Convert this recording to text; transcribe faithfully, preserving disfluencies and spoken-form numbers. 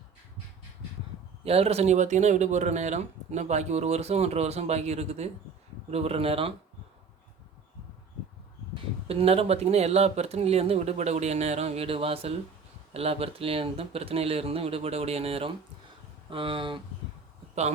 ஏழரை சனி பார்த்திங்கன்னா விடுபடுற நேரம். இன்னும் பாக்கி ஒரு வருஷம் ஒன்றரை வருஷம் பாக்கி இருக்குது விடுபடுற நேரம். இந்த நேரம் பார்த்திங்கன்னா எல்லா பிரச்சனையிலேருந்தும் விடுபடக்கூடிய நேரம். வீடு வாசல் எல்லா பிரச்சனையிலேருந்தும் பிரச்சனையிலேருந்தும் விடுபடக்கூடிய நேரம். இப்போ.